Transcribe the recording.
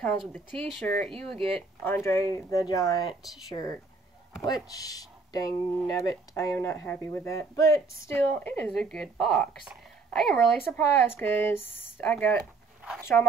Comes with the t-shirt. You will get Andre the Giant shirt, which, dang nabbit, I am not happy with that. But still, it is a good box. I am really surprised because I got Shawn.